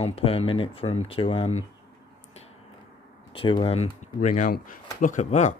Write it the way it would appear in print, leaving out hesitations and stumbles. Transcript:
per minute for them to ring out. Look at that.